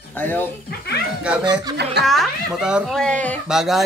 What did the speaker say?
Ayop. Gamit. Ha? Motor. Oe. Bagay.